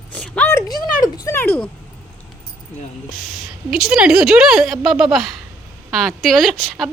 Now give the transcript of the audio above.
మావాడు గిచ్చుతున్నాడు, గిచ్చుతున్నాడు, గిచ్చుతున్నాడు. ఇదిగో చూడు. అబ్బాబ్బాబ్బా, వదిలు.